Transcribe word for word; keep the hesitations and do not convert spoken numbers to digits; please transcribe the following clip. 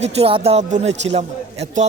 কিছু আদা বুনেছিলাম এত।